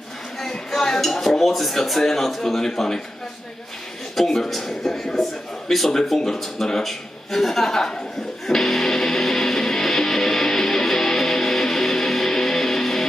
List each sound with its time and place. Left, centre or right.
0.4 s a sound: centre
1.0 s a man's voice: centre
4.5 s a man's voice: centre
8.5 s music: centre